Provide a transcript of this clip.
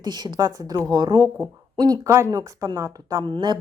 2022 року унікального експонату там не